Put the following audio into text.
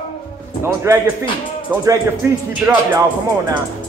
Don't drag your feet. Don't drag your feet. Keep it up, y'all. Come on now.